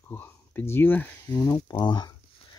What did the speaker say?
Під'їли, і вона впала.